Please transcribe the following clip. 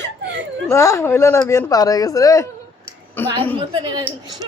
না হইলো না, বিয়ান পার হয়ে গেছে রে। মায়ের মতন।